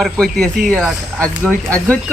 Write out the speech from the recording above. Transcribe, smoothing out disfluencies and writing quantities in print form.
আর কইতে আছি আজকে।